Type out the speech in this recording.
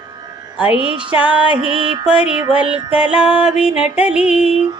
ऐशाही परिवल्कला विनटली.